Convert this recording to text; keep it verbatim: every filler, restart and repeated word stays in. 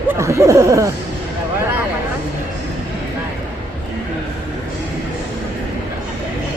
แต่ว่าได้แล้ว ได้